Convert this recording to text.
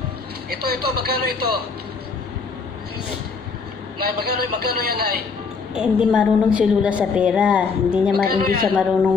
Ito, magkano ito? Nay, magkano yan, Nay? Eh, hindi marunong si Lola sa pera. Hindi siya marunong.